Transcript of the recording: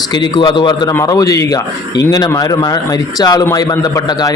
നിസ്കരിക്കുക, അതുപോലെ തന്നെ മറവ് ചെയ്യുക, ഇങ്ങനെ മരിച്ച ആളുമായി ബന്ധപ്പെട്ട കാര്യങ്ങൾ.